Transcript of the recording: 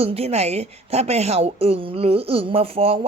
อึ่งที่ไหน ถ้าไปเห่าอึ่งหรืออึ่งมาฟ้อง